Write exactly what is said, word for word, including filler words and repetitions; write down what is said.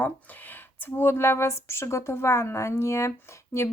Co było dla Was przygotowane. Nie, nie.